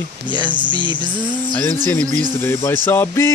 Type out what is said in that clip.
Yes, bees. I didn't see any bees today, but I saw a bee.